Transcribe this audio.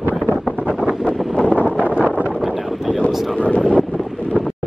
Rim. Looking down at the Yellowstone River.